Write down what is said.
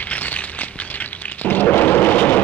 (no speech)